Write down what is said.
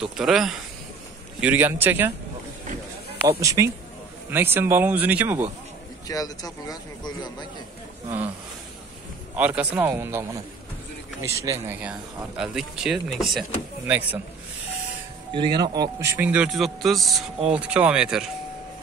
Doktori yurganicha ekan? 60 ming. Nexon balon o'zinikimi bu? Ikki elda chopilgan, shuni qo'yilgandan keyin. Ha. Arkasini ol undan buni. Michelin ekan. Elde 2 Nexon. Yurgani 60 436 kilometr.